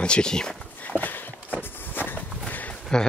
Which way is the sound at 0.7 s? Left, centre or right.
Left.